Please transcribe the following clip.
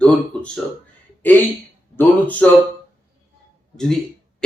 দোল উৎসব। এই দোল উৎসব যদি